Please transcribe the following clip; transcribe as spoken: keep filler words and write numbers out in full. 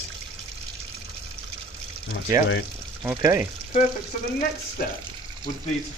Yeah. That's great. Okay. Perfect. So the next step would be to